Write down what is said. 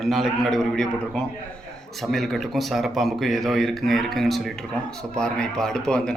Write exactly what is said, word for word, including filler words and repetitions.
ரெண்டு நாளைக்கு முன்னாடி ஒரு வீடியோ போட்டிருக்கோம். சமையல் கட்டுக்கும் சாரப்பாம்புக்கும் ஏதோ இருக்குங்க இருக்குங்கன்னு சொல்லிட்டு இருக்கோம். ஸோ பாருங்கள், இப்போ அடுப்பை வந்து.